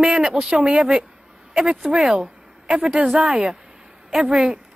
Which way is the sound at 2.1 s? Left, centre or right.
Centre.